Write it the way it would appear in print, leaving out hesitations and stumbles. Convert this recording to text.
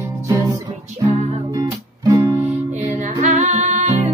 Just reach out and I.